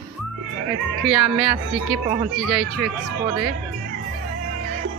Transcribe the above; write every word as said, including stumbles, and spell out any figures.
ଏଠି ଆମେ ଆସିକି ପହଞ୍ଚି ଯାଇଛୁ ଏକ୍ସପୋରେ।